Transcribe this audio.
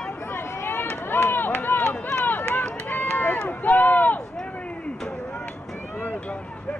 Go, go, go! Go!